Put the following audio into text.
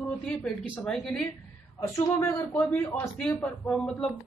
होती है पेट की सफाई के लिए। और सुबह में अगर कोई भी औषधि पर मतलब।